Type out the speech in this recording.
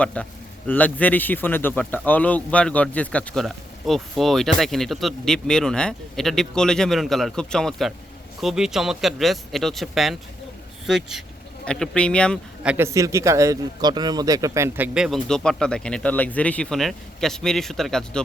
Dupatta, luxury শিফনের dupatta, all over gorgeous কাজ করা। ওফো, এটা দেখেন, এটা তো ডিপ মেরুন, হ্যাঁ, এটা ডিপ কলেজা মেরুন কালার, খুব চমৎকার, খুবই চমৎকার ড্রেস। এটা হচ্ছে প্যান্ট সুইচ, একটা প্রিমিয়াম একটা সিল্কি কটনের মধ্যে একটা প্যান্ট থাকবে। এবং দোপাট্টা দেখেন, এটা লাক্সারি শিফনের কাশ্মীরি সুতার কাজ।